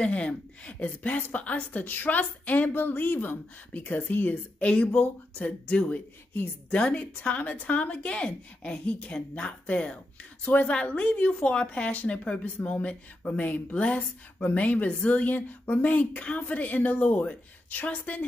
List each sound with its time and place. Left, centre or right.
0.0 s a woman's voice: centre